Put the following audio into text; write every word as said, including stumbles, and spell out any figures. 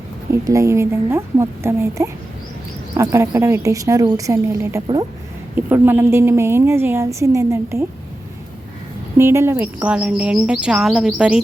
ఇట్లా ఈ విధంగా మొత్తం అయితే అక్కడక్కడ పెట్టేసిన రూట్స్ అన్నీ వెళ్ళేటప్పుడు. ఇప్పుడు మనం దీన్ని మెయిన్గా చేయాల్సింది ఏంటంటే నీడలో పెట్టుకోవాలండి. ఎండ చాలా విపరీత.